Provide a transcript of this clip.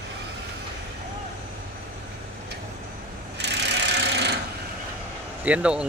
Tiến độ.